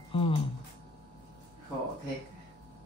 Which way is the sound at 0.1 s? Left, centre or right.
Centre.